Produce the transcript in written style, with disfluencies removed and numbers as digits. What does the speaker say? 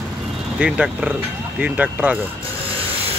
तीन ट्रैक्टर आ गए।